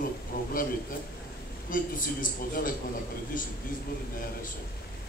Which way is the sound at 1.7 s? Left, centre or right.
Left.